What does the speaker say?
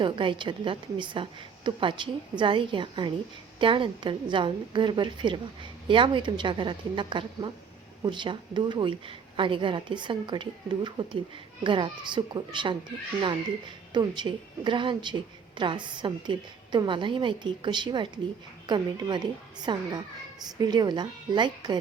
गाईच्या दुधात मिसळा. तुपाची जाळी घ्या आणि त्यानंतर जाळून घरभर फिरवा. यामुळे तुमच्या घरातील नकारात्मक ऊर्जा दूर होईल आणि घरातील संकटे दूर होतील. घरात सुख शांती नांदेल. तुमचे ग्रहांचे त्रास संपतील. तुम्हाला ही माहिती कशी वाटली कमेंटमध्ये सांगा. व्हिडिओला लाईक करा.